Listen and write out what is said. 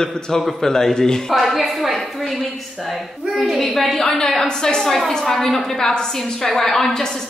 The photographer lady. Right, we have to wait 3 weeks though. Really? To be ready. I know, I'm so sorry for this family, you're not going to be able to see them straight away. I'm just as